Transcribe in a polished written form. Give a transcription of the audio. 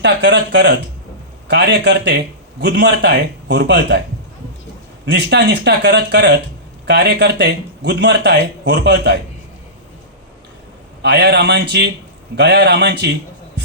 करत करत कार्यकर्ते गुदमरताय, होरपळताय. निष्ठा निष्ठा करत करत कार्यकर्ते गुदमरताय, होरपळताय. आया रामांची, गया रामांची.